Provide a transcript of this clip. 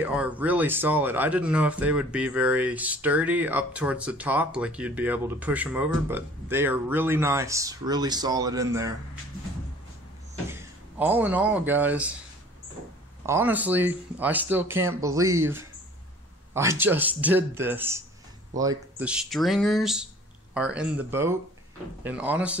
Are really solid. I didn't know if they would be very sturdy up towards the top, like you'd be able to push them over, but they are really nice, really solid in there. All in all, guys, honestly, I still can't believe I just did this. Like, the stringers are in the boat, and honestly,